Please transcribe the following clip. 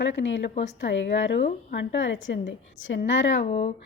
నీళ్లు పోస్తూ అయ్యగారు అంటూ అరిచింది. చిన్నారావు.